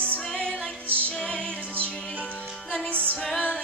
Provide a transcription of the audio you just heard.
Sway like the shade of a tree. Let me swirl.